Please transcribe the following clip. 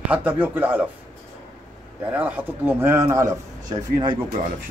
حتى بياكل علف. يعني أنا حاطط لهم هان علف، شايفين هاي بياكل علف.